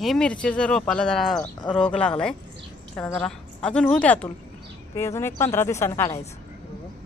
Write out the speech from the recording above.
हे मिरचीचं रोपाला जरा रोग लागलाय, त्याला जरा अजून होऊ द्या अतुल, ते अजून एक 15 दिवसांनी काढायचं.